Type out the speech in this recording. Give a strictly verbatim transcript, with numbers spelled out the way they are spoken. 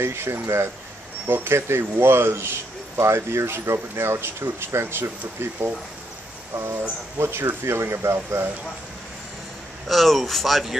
That Boquete was five years ago, but now it's too expensive for people. Uh, what's your feeling about that? Oh, five years.